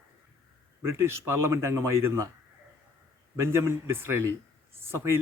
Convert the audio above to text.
British parliament അംഗമായിരുന്ന Benjamin Disraeli സഭയിൽ